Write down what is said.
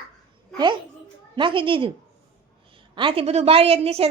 હે, નાખી દીધું. આથી બધું બારી જ નીચે.